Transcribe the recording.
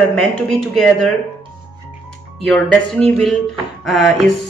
Are meant to be together. Your destiny will is.